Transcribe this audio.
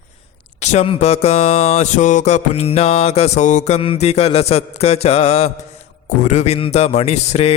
ചമ്പകാശോകപുന്നാകസൗഗന്ധികലസത്കച കുരുവിന്ദമണിശ്രേ.